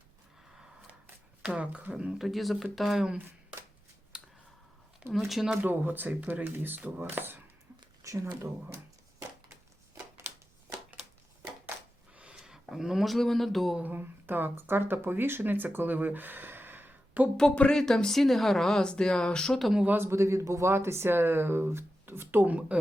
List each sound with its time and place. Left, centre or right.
1.4 s speech: centre
2.2 s speech: centre
4.1 s a sound: centre
5.1 s speech: centre
5.6 s speech: right
8.0 s speech: right
10.3 s shuffling cards: right
12.1 s a sound: centre
12.4 s speech: centre
13.8 s speech: right
17.5 s speech: centre
17.7 s speech: centre
20.0 s speech: right